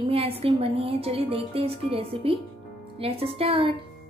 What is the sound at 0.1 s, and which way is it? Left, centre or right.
A woman's voice, centre.